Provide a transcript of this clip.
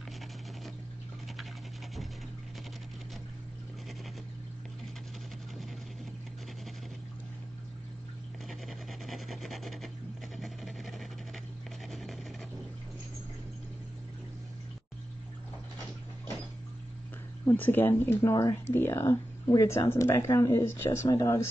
Once again, ignore the weird sounds in the background. It is just my dogs.